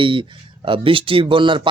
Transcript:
এই বৃষ্টি বন্যার।